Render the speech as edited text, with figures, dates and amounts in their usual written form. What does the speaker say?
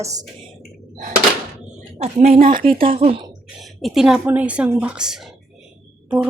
At may nakita akong itinapon na isang box. Puro